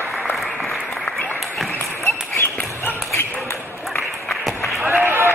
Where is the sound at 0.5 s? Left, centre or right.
Centre.